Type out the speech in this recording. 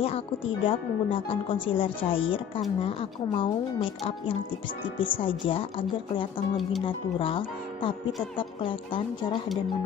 Aku tidak menggunakan concealer cair karena aku mau make up yang tipis-tipis saja agar kelihatan lebih natural tapi tetap kelihatan cerah dan.